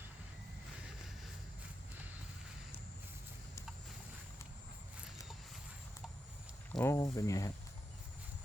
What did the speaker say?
โอ้ เป็นไงฮะ